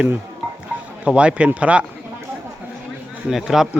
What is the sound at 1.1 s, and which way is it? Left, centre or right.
Speech, centre.